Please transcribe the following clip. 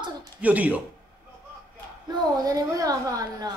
Io tiro. No, te ne voglio la palla.